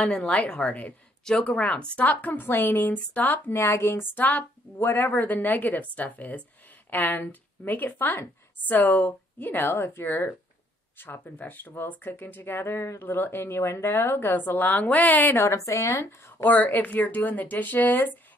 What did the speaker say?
And lighthearted. Joke around. Stop complaining. Stop nagging. Stop whatever the negative stuff is and make it fun. So, you know, if you're chopping vegetables, cooking together, a little innuendo goes a long way. Know what I'm saying? Or if you're doing the dishes